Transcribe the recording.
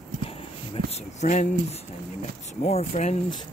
You met some friends, and you met some more friends.